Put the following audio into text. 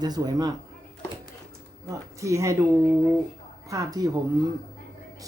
จะสวยมาก ก็ที่ให้ดูภาพที่ผม